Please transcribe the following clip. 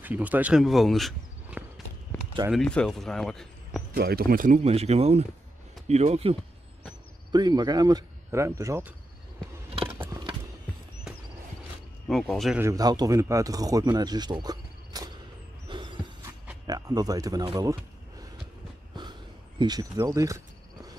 Ik zie nog steeds geen bewoners. Zijn er niet veel waarschijnlijk. Terwijl je toch met genoeg mensen kan wonen. Hier ook joh. Prima kamer, ruimte zat. Ook al zeggen ze het hout al in de buiten gegooid, maar nee, dat is een stok. Ja, dat weten we nou wel hoor. Hier zit het wel dicht.